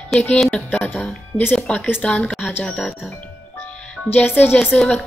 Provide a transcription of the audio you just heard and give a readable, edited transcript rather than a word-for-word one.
यकीन रखता था, जिसे पाकिस्तान कहा जाता था। जैसे जैसे वक्त।